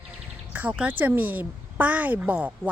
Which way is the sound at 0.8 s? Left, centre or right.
Right.